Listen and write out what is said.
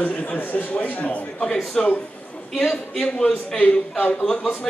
It's situational. Okay, so if it was a, let's make.